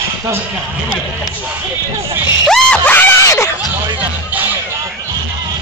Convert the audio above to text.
Doesn't count. Here we go.